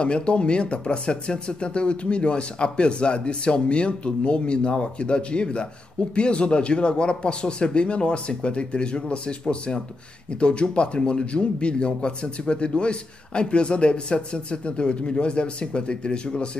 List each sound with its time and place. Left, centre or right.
0.0 s a man's voice: left